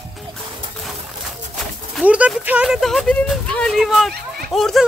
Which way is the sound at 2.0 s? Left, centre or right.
Right.